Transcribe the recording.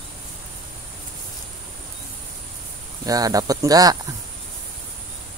Ya, dapet nggak?